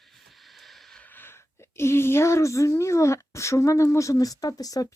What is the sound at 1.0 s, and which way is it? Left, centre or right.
Speech, left.